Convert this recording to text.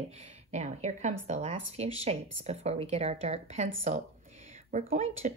Now here comes the last few shapes before we get our dark pencil. We're going to